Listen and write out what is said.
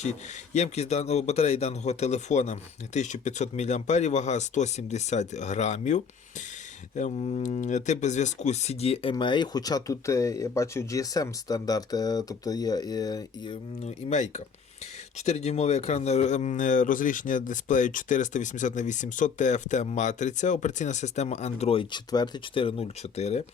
Ємкість батареї даного телефона 1500 мА, вага 170 грамів. Тип зв'язку CDMA, хоча тут я бачу GSM стандарт, тобто є ну, імейка. 4-дюймовий екран, розрішення дисплею 480 на 800, TFT матриця, операційна система Android 4 4.04.